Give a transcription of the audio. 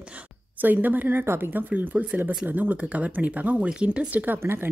So இந்த மாதிரியான topic தான் full and full சிலபஸில் வந்து உங்களுக்கு கவர் பண்ணிப்பாங்க. உங்களுக்கு இன்ட்ரெஸ்ட் இருக்குது அப்படின்னா.